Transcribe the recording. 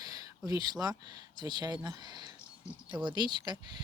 Увійшла, звичайно, водичка.